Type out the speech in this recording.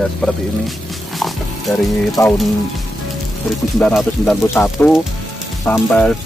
Seperti ini dari tahun 1991 sampai.